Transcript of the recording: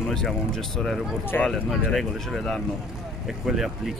Noi siamo un gestore aeroportuale, a noi le regole ce le danno e quelle applichiamo.